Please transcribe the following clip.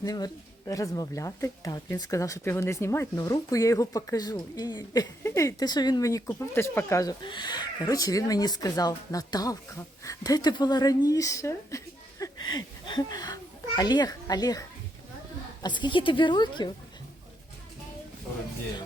З ним розмовляти. Так, він сказав, щоб його не знімати, але руку я його покажу. І те, що він мені купив, теж покажу. Коротше, він мені сказав: "Наталка, де ти була раніше?" Олег, Олег, а скільки тобі років? 49.